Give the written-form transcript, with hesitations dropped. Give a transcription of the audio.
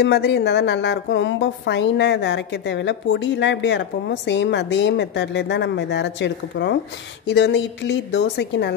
இது மாதிரி இருந்தால் தான் நல்லாயிருக்கும். ரொம்ப ஃபைனாக இதை அரைக்க தேவையில்லை. பொடியெலாம் எப்படி அரைப்போமோ சேம் அதே மெத்தட்லேயே தான் நம்ம இதை அரைச்சி எடுக்க போகிறோம். இது வந்து இட்லி தோசைக்கு நல்லா.